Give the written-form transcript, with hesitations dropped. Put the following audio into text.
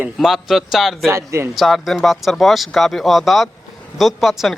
মাত্র 4 দিন। 4 দিন। 4 দিন বাচ্চার বয়স, গাভী অদাঁত। দুধ পাচ্ছেন?